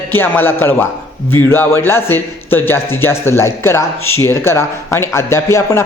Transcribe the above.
नक्की आम्हाला कळवा. व्हिडिओ आवडला असेल तर जास्तीत जास्त लाईक करा, शेअर करा आणि अद्यापही आपण.